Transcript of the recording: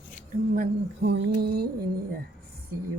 น้ำมันหอย อันนี้อะ ซีอิ๊